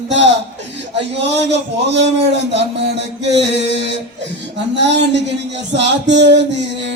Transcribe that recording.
ஐயோ அங்க போக மேடம் தன்மனுக்கு அண்ணா அன்னைக்கு நீங்க சாத்து.